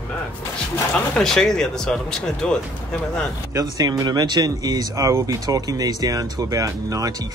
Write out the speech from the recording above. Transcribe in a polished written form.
Mad. I'm not going to show you the other side, I'm just going to do it. How about that? The other thing I'm going to mention is I will be torquing these down to about 90.